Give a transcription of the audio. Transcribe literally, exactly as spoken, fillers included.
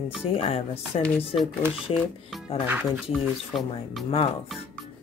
You can see I have a semicircle shape that I'm going to use for my mouth.